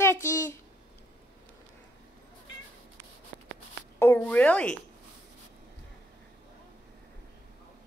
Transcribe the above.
Becky. Oh, really?